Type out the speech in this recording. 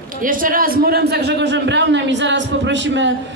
Jeszcze raz murem za Grzegorzem Braunem i zaraz poprosimy